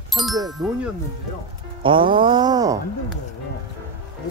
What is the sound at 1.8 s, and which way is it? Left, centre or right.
Speech, centre.